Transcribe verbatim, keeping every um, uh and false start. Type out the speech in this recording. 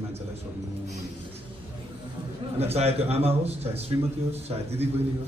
मान्छेलाई सोध्नु होइन, चाहे त्यो आमा होस्, चाहे श्रीमती होस्, चाहे दिदीबहिनी होस्।